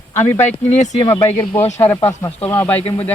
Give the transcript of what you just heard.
আমি বাইক নিয়েছি, আমার বাইকের বয়স 5.5 মাস। তবে আমার বাইকের মধ্যে।